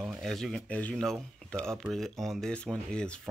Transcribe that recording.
As you know, the upper on this one is